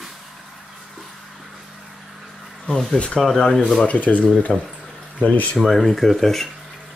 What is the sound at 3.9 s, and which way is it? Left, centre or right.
Speech, left.